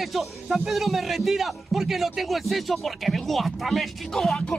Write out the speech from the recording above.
San Pedro me retira porque no tengo el sello, porque vengo hasta México a